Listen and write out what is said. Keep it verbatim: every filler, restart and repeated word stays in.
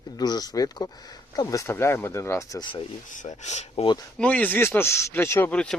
Дуже швидко. Там виставляємо один раз це все і все. От. Ну і звісно ж, для чого беруться.